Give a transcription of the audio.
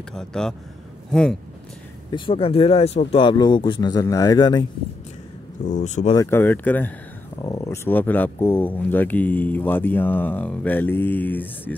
दिखाता हूँ। इस वक्त अंधेरा, इस वक्त तो आप लोगों को कुछ नज़र ना आएगा नहीं, तो सुबह तक का वेट करें और सुबह फिर आपको हुंजा की वादियाँ, वैलीज़, ये।